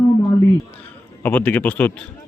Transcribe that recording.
অপরদিকে প্রস্তুত।